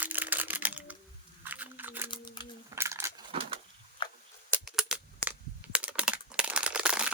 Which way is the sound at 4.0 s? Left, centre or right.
Centre.